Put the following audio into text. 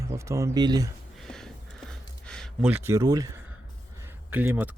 В автомобілі. Мультируль, клімат.